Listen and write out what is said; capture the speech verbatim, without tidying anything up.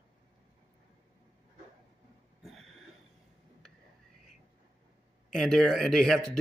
And they and they have to